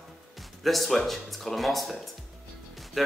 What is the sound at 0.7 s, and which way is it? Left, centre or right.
Speech, centre.